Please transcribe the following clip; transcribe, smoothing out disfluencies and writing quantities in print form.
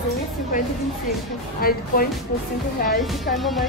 1,50 e 25. Aí tu põe, tipo, R$ 5 e cai uma.